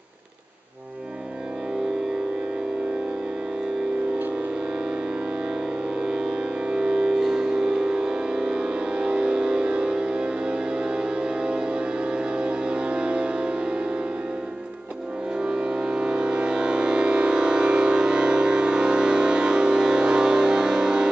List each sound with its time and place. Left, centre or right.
5.9 s music: centre
15.3 s music: centre